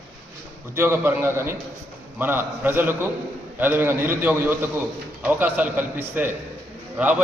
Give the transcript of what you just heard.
ఉద్యోగపరంగా కానీ మన ప్రజలకు, అదేవిధంగా నిరుద్యోగ యువతకు అవకాశాలు కల్పిస్తే రాబోయే.